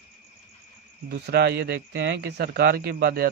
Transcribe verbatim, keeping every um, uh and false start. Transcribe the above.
दूसरा ये देखते हैं कि सरकार की बाध्यता।